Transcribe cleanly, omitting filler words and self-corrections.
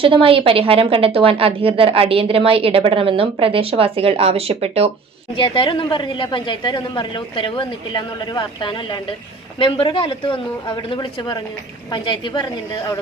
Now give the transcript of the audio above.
ശാശ്വതമായി പരിഹാരം കണ്ടെത്തുവാൻ അധികൃതർ അടിയന്തരമായി ഇടപെടണമെന്നും പ്രദേശവാസികൾ ആവശ്യപ്പെട്ടു. പഞ്ചായത്തുകാരൊന്നും പറഞ്ഞില്ല, പഞ്ചായത്തുകാരൊന്നും പറഞ്ഞില്ല, ഉത്തരവ് വന്നിട്ടില്ല എന്നുള്ളൊരു വർത്താനം അല്ലാണ്ട് മെമ്പർ കാലത്ത് വന്നു, അവിടുന്ന് വിളിച്ച് പറഞ്ഞു, പഞ്ചായത്തിൽ പറഞ്ഞിട്ടുണ്ട്, അവിടെ.